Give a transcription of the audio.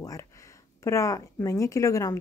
Pra, me 1 kg.